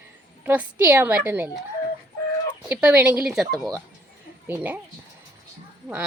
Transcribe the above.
Trust ചെയ്യാൻ പറ്റുന്നില്ല. ഇപ്പം വേണമെങ്കിലും ചത്തുപോകാം. പിന്നെ.